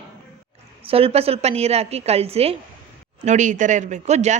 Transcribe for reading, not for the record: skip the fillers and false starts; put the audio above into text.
ಸ್ವಲ್ಪ ಸ್ವಲ್ಪ ನೀರು ಹಾಕಿ ಕಲಸಿ ನೋಡಿ, ಈ ಥರ ಇರಬೇಕು. ಜಾಸ್ತಿ.